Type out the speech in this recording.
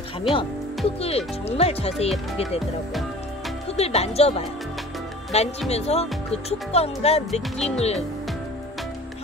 가면 흙을 정말 자세히 보게 되더라고요. 흙을 만져봐요. 만지면서 그 촉감과 느낌을.